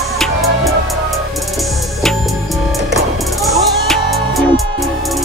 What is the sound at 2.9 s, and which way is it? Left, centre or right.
Music, centre.